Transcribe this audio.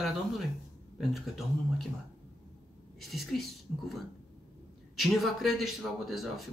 Domnului? Pentru că Domnul m-a chemat. Este scris în cuvânt. Cine va crede și se va boteza, va fi